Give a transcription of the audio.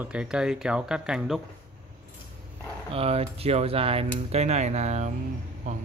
Cái cây kéo cắt cành đúc. Chiều dài cây này là khoảng.